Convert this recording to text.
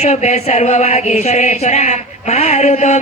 सर्ववागीश्वरेश्वरः मारुतो.